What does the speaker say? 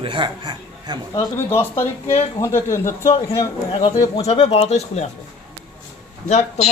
হ্যাঁ হ্যাঁ হ্যাঁ। তাহলে তুমি 10 তারিখকে ওখান থেকে ট্রেন ধরছো, এখানে 11 তারিখে পৌঁছাবে, 12 তারিখ স্কুলে আসবে। যাক, তোমার।